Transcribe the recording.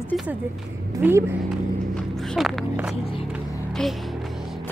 This is the dream. Hey.